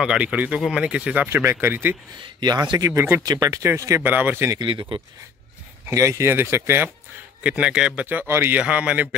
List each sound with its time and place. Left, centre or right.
0.2 s a man's voice: centre
1.3 s speech: right
2.4 s speech: right
2.9 s speech: right
3.3 s speech: right
4.0 s speech: right
5.9 s speech: right
6.3 s speech: right
7.4 s speech: centre
8.3 s speech: right
8.5 s a man's voice: centre